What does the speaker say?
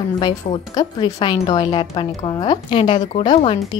1/4 cup refined oil add பண்ணிக்கோங்க. And அது கூட 1 டீ.